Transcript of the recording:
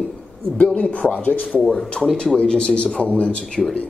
Building projects for 22 agencies of Homeland Security.